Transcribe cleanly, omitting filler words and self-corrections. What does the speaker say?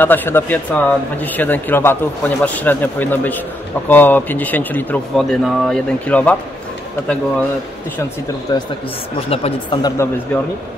Nada się do pieca 21 kW, ponieważ średnio powinno być około 50 litrów wody na 1 kW. Dlatego 1000 litrów to jest taki, można powiedzieć, standardowy zbiornik.